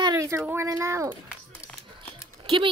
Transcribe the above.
Batteries are running out. Give me.